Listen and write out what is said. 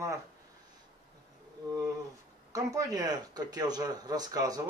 Компания, как я уже рассказывал,